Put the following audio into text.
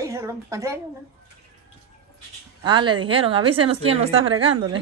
Ah, le dijeron, avísenos quién lo está fregando.